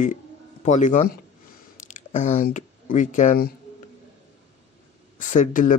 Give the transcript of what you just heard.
Polygon, and we can set the